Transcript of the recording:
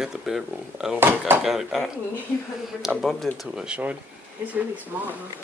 At the bedroom. I don't think I got it. I bumped into it, shorty. It's really small though.